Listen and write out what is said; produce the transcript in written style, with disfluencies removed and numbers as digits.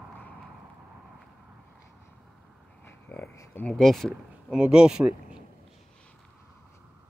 All right, I'm gonna go for it. I'm gonna go for it.